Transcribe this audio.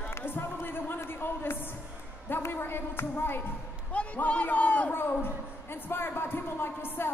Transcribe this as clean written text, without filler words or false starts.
It's probably one of the oldest that we were able to write while we are on the road, inspired by people like yourself.